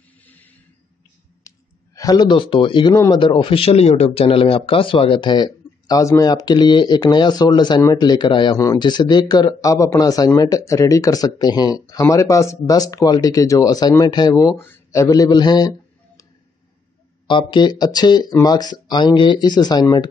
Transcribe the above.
Hello दोस्तों, IGNOU mother official YouTube channel में आपका स्वागत है। आज मैं आपके लिए एक नया सोल्ड असाइनमेंट लेकर आया हूं, जिसे देखकर आप अपना असाइनमेंट रेडी कर सकते हैं। हमारे पास बेस्ट क्वालिटी के जो असाइनमेंट हैं वो अवेलेबल हैं। आपके अच्छे मार्क्स आएंगे इस असाइनमेंट।